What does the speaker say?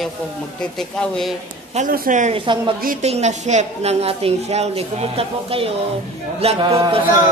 Kung magte-take away. Hello sir, isang magiting na chef ng ating Xiaoli. Kumusta po kayo? Vlog po to, sir.